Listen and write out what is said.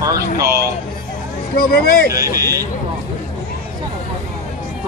First call. Let's go, baby. JV.